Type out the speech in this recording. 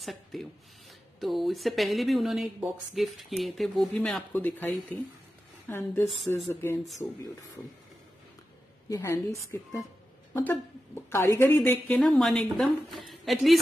सकते हो। तो इससे पहले भी उन्होंने एक बॉक्स गिफ्ट किए थे, वो भी मैं आपको दिखाई थी। And this is again so beautiful. ये हैंडल्स कितना, मतलब कारीगरी देख के ना मन एकदम एटलीस्ट।